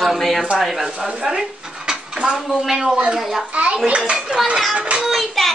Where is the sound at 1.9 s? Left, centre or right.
Right.